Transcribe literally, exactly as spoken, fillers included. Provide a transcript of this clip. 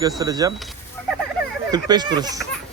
Göstereceğim. kırk beş kuruş.